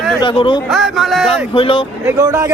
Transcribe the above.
দুটা গরু দাম হইলো।